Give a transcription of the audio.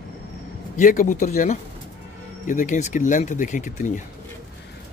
ये कबूतर जो है ना, ये देखें इसकी लेंथ देखें कितनी है।